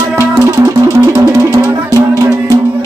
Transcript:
(no speech)